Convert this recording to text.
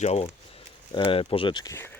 Działo porzeczki.